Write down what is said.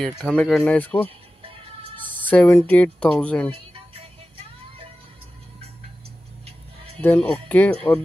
हमें करना है इसको 78,000, then okay. और।